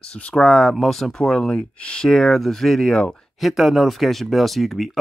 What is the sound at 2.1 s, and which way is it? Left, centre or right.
Speech, centre.